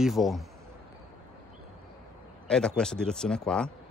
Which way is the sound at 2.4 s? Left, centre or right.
Centre.